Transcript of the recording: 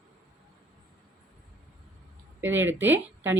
இதை எடுத்து தனி.